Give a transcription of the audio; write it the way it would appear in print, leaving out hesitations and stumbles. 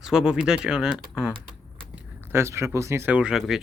Słabo widać, ale o. To jest przepustnica już, jak wiecie.